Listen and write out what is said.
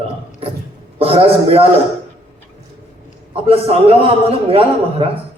महाराज, मिळालं. आपला सांगावा आम्हाला मिळाला महाराज.